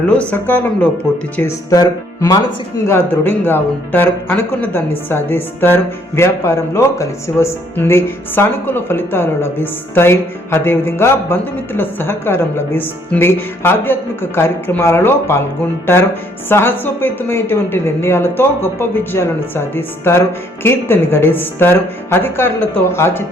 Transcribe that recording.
సకాలంలో పూర్తి చేస్తారు. మానసికంగా దృఢంగా ఉంటారు. అనుకున్న దాన్ని సాధిస్తారు. వ్యాపారంలో కలిసి వస్తుంది. సానుకూల ఫలితాలు లభిస్తాయి. అదేవిధంగా బంధుమిత్రుల సహకారం లభిస్తుంది. ఆధ్యాత్మిక కార్యక్రమాలలో పాల్గొంటారు. సాహసోపేతమైనటువంటి నిర్ణయాలతో గొప్ప విజయాలను సాధిస్తారు. కీర్తిని గడిస్తారు. అధికారులతో.